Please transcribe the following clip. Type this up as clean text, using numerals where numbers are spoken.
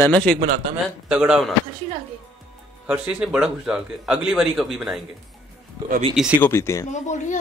Banana shake बनाता मैं, तगड़ा बनाता। हर्षी डाल के। हर्षीज ने बड़ा कुछ डाल के, अगली बारी कभी बनाएंगे। तो अभी इसी को पीते हैं। मम्मा बोल रही है।